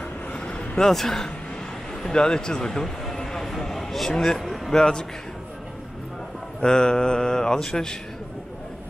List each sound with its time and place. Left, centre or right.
0.3 s a sound: centre
4.7 s speech: centre
6.6 s speech: centre